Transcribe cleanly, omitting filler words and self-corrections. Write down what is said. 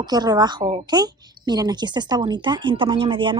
Que rebajo, ¿ok? Miren, aquí está esta bonita en tamaño mediano.